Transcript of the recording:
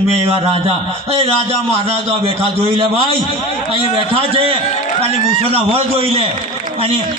એવા રાજા, એ રાજા મહારાજા બેઠા જોઈ લે ભાઈ, અહીંયા બેઠા છે અને મૂછોના વળ જોઈ લે અને.